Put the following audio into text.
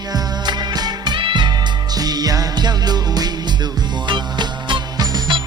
နာချီရာဖြောက်လို့အဝေးသို့ကွာ။